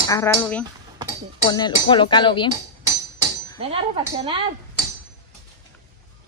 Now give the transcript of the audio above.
Agarrarlo bien. Ponerlo, colocarlo bien. Venga a refaccionar.